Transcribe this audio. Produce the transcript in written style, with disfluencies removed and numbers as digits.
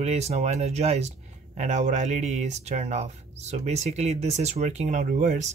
Relay is now energized and our LED is turned off. So basically this is working now reverse.